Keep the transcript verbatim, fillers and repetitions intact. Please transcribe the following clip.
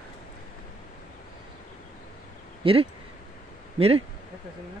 Mire, mire.